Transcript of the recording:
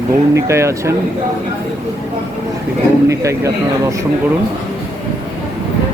গৌরনিতাই আছেন, গৌরনিতাইকে আপনারা দর্শন করুন।